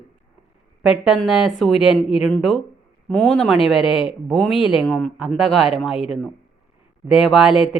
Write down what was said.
പെട്ടെന്ന് സൂര്യൻ ഇരുണ്ടു. 3 മണിവരെ ഭൂമിയിലെങ്ങും അന്ധകാരമായിരുന്നു. ദേവാലയത്തിൽ.